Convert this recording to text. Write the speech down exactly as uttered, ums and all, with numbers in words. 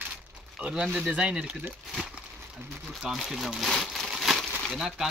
ஒரு ரெண்டு டிசைன் இருக்குது, அதுக்கு காமிச்சிடுறேன் உங்களுக்கு. ஏன்னா.